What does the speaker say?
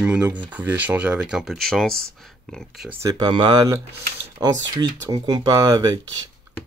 Mono que vous pouvez échanger avec un peu de chance. Donc c'est pas mal. Ensuite, on compare avec.